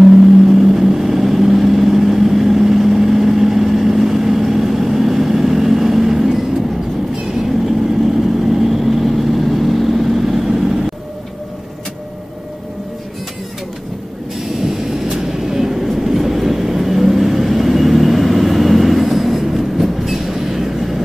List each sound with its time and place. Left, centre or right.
0.0 s vehicle: centre
8.5 s vehicle: centre
14.6 s vehicle: centre